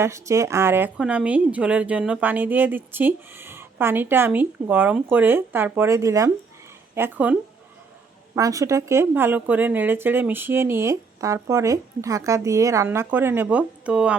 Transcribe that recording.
আসছে। আর এখন আমি ঝোলের জন্য পানি দিয়ে দিচ্ছি। পানিটা আমি গরম করে তারপরে দিলাম। এখন মাংসটাকে ভালো করে নেড়েচেড়ে মিশিয়ে নিয়ে তারপরে ঢাকা দিয়ে রান্না করে নেব। তো।